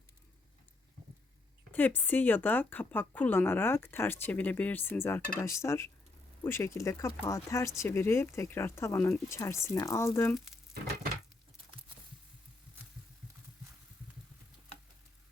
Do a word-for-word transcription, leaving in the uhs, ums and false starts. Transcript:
Tepsi ya da kapak kullanarak ters çevirebilirsiniz arkadaşlar. Bu şekilde kapağı ters çevirip tekrar tavanın içerisine aldım.